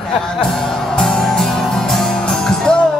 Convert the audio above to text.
'Cause